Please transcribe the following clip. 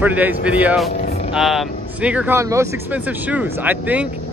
For today's video, SneakerCon most expensive shoes. I think